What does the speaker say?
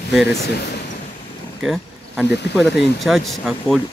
Very safe. Okay? And the people that are in charge are called